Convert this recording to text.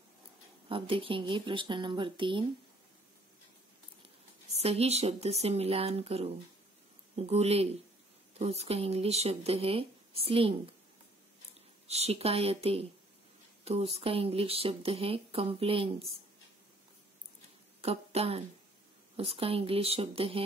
अब देखेंगे प्रश्न नंबर 3, सही शब्द से मिलान करो। गुलेल, तो उसका इंग्लिश शब्द है स्लिंग। शिकायतें, तो उसका इंग्लिश शब्द है कंप्लेंट्स। कप्तान, उसका इंग्लिश शब्द है।